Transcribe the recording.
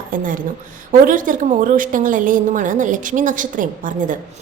എന്നായിരുന്നു. ഓരോരുത്തർക്കും ഓരോ ഇഷ്ടങ്ങളല്ലേ എന്നുമാണ് ലക്ഷ്മി നക്ഷത്രയും പറഞ്ഞത്.